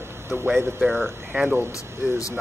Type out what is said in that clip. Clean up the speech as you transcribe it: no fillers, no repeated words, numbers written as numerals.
The way that they're handled is